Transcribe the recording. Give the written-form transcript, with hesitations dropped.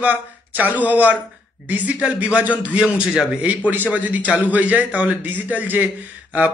চালু হওয়ার ডিজিটাল বিভাজন ধুয়ে মুছে যাবে। এই পরিষেবা যদি চালু হয়ে যায় তাহলে ডিজিটাল যে